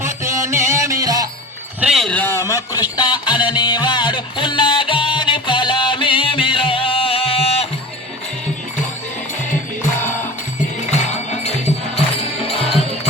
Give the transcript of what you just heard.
పోతేనేమిరా శ్రీరామకృష్ణ అనని వాడు ఉన్నాగాని ఫలమేమిరా.